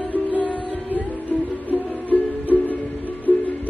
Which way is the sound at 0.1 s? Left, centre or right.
Left.